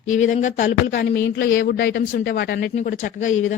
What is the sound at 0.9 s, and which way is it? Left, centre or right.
A man's voice, left.